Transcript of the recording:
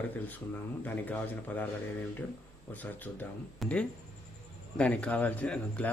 తెలుసుకుందాము. దానికి కావాల్సిన పదార్థాలు ఏమేమిటో ఒకసారి చూద్దాము. అంటే దానికి కావాల్సిన గ్లాస్.